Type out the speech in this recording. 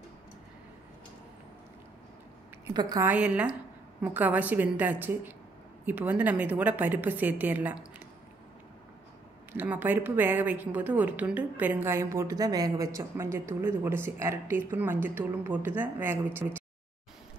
இப்போ காயெல்லாம் முக்கால்வாசி வெந்தாச்சு. இப்போ வந்து நம்ம இது கூட பருப்பு சேர்த்திடலாம். நம்ம பருப்பு வேக வைக்கும்போது ஒரு துண்டு பெருங்காயம் போட்டு தான் வேக வச்சோம். மஞ்சத்தூள் இது கூட அரை டீஸ்பூன் மஞ்சத்தூளும் போட்டு தான் வேக வச்சு.